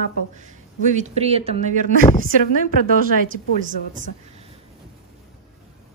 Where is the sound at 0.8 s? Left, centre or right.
Centre.